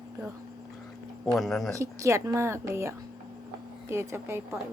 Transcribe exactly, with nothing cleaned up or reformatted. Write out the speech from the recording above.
เดี๋ยว อ้วนนั่นน่ะ ขี้เกียจมากเลยอ่ะ เดี๋ยวจะไปปล่อย